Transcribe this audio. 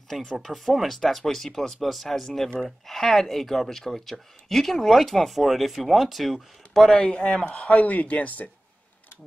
thing for performance. That's why C++ has never had a garbage collector. You can write one for it if you want to, but I am highly against it.